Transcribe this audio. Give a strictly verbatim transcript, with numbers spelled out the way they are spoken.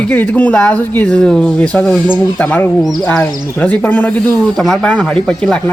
કે એ તો હું લાવ્યો છું કે વિશ્વાસ તમારું આ લુગડા પર મને કીધું તમારા પાસે સાડી પચીસ લાખના.